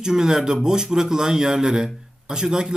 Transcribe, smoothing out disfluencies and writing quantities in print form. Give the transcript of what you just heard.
Cümlelerde boş bırakılan yerlere aşağıdaki